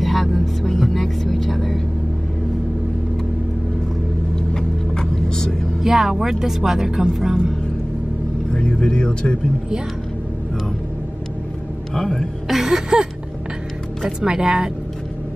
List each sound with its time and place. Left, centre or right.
0.0 s vehicle: centre
4.6 s vehicle: centre
5.8 s speech: centre
8.5 s speech: left
11.9 s music: centre
12.4 s music: centre
14.2 s speech: centre